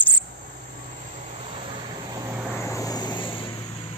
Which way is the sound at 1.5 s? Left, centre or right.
Centre.